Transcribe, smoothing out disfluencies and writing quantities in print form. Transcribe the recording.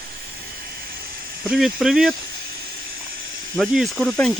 Привіт-привіт! Надіюсь, коротенький.